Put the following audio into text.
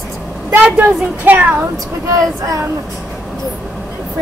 That doesn't count because.